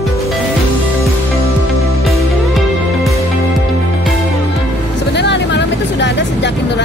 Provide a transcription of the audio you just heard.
Sebenarnya lari malam itu sudah ada sejak.